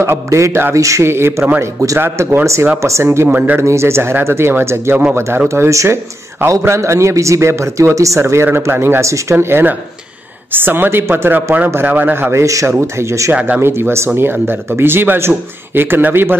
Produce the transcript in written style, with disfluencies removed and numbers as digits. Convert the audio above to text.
Update આવી છે એ પ્રમાણે ગુજરાત ગૌણ સેવા પસંદગી મંડળની જે જાહેરાત હતી એમાં જગ્યાઓમાં વધારો થયો છે. આ ઉપરાંત અન્ય બીજી બે ભરતીઓ હતી, સર્વેયર અને પ્લાનિંગ આસિસ્ટન્ટ, એના સંમતિપત્ર પણ ભરાવાના હવે શરૂ થઈ જશે આગામી દિવસોની અંદર. તો બીજી બાજુ એક નવી ભરતી.